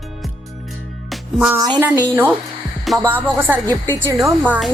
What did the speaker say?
మా ఆయన, నేను, మా బాబు ఒకసారి గిఫ్ట్ ఇచ్చిండు. మా ఆయన.